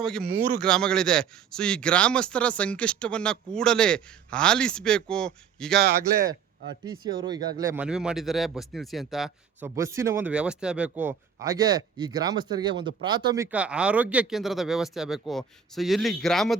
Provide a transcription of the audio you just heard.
ಮೂರು ಗ್ರಾಮಗಳಿದೆ. ಸೊ ಈ ಗ್ರಾಮಸ್ಥರ ಸಂಕಷ್ಟವನ್ನು ಕೂಡಲೇ ಆಲಿಸಬೇಕು. ಈಗ ಆಗಲೇ TC ಅವರು ಈಗಾಗಲೇ ಮನವಿ ಮಾಡಿದ್ದಾರೆ ಬಸ್ ನಿಲ್ಲಿಸಿ ಅಂತ. ಸೊ ಬಸ್ಸಿನ ಒಂದು ವ್ಯವಸ್ಥೆ ಆಗಬೇಕು. ಹಾಗೆ ಈ ಗ್ರಾಮಸ್ಥರಿಗೆ ಒಂದು ಪ್ರಾಥಮಿಕ ಆರೋಗ್ಯ ಕೇಂದ್ರದ ವ್ಯವಸ್ಥೆ ಆಗಬೇಕು. ಸೊ ಇಲ್ಲಿ ಗ್ರಾಮದ.